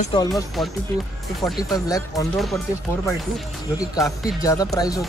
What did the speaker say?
Almost 42 to 45 lakh on road पड़ती है 4x2, जो कि काफ़ी ज़्यादा प्राइस होता।